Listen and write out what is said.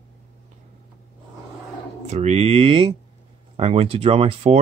3. I'm going to draw my 4.